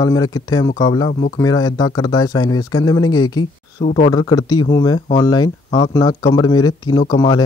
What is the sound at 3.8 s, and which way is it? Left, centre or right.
Speech, left.